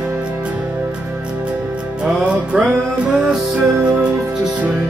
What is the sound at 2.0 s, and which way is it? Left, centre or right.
Music, centre.